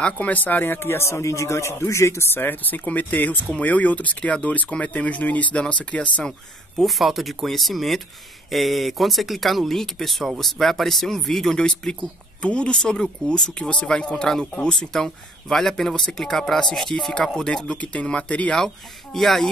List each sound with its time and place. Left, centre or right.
0.0 s speech: centre
6.8 s speech: centre
19.1 s speech: centre